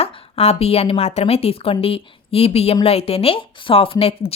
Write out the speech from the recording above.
ఆ బియ్యాన్ని మాత్రమే తీసుకోండి. ఈ బియ్యంలో అయితేనే సాఫ్ట్నెస్.